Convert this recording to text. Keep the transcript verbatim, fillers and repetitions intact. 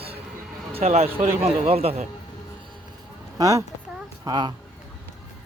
ঠেলায় শরীর পর্যন্ত জ্বলতেছে। হ্যাঁ হ্যাঁ।